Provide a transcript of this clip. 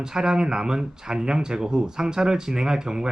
차량에 남은 잔량 제거 후 상차를 진행할 경우가.